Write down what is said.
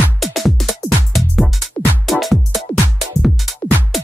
(no speech)